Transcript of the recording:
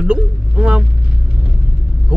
Đúng, đúng không?